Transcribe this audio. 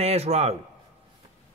Row.